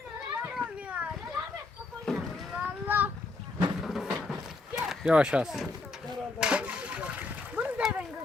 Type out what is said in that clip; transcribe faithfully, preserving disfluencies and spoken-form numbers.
Yavaş az. Bunu da ben.